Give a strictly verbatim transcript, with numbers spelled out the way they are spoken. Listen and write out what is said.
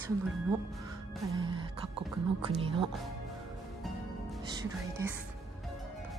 ショナルの、えー、各国の国の種類です。